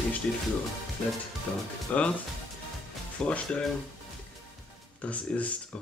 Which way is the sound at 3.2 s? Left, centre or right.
Left.